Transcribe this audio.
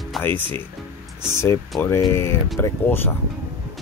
Ahí sí, se precosa.